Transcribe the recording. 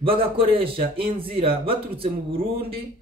Bagakoresha inzira baturutse mu Burundi.